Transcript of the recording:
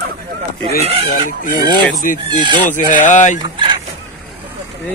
E o ovo de R$ 12.